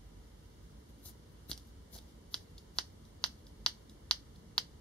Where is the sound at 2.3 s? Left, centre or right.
Centre.